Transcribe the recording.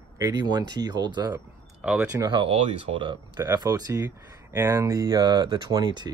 81T holds up. I'll let you know how all these hold up, the FOT and the 20T.